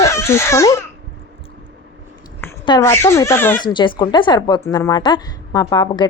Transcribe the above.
చూసుకొని తర్వాత మిగతా ప్రాసెస్ చేసుకుంటే సరిపోతుంది అనమాట. మా పాప.